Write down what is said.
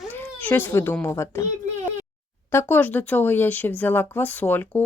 щось видумувати. Також до цього я ще взяла квасольку.